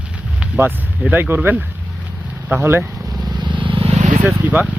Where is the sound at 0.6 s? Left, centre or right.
Right.